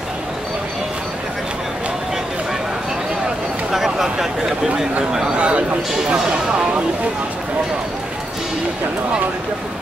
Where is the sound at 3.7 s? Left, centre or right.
Centre.